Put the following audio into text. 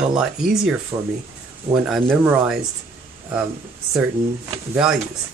A lot easier for me when I memorized certain values.